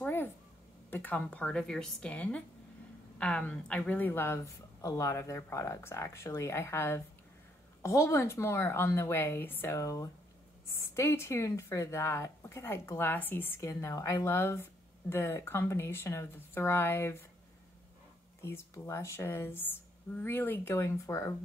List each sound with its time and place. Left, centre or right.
0.8 s a woman's voice: left
4.8 s speech: left
9.8 s speech: left
11.0 s speech: left
13.6 s speech: left
18.4 s speech: left